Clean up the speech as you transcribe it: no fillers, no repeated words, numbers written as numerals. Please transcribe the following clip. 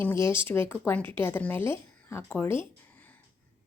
ನಿಮಗೆ ಎಷ್ಟು ಬೇಕು ಕ್ವಾಂಟಿಟಿ ಅದ್ರ ಮೇಲೆ ಹಾಕ್ಕೊಳ್ಳಿ.